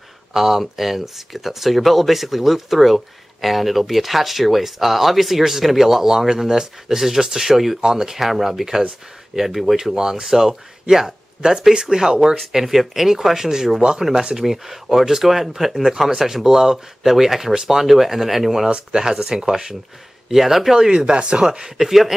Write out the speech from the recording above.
And let's get that. So your belt will basically loop through, and it'll be attached to your waist. Obviously, yours is going to be a lot longer than this. This is just to show you on the camera because, yeah, it'd be way too long. So, yeah, that's basically how it works. And if you have any questions, you're welcome to message me, or just go ahead and put in the comment section below. That way I can respond to it, and then anyone else that has the same question. Yeah, that'd probably be the best. So if you have